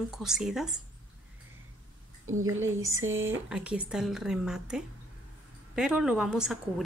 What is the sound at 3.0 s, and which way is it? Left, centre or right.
Speech, right.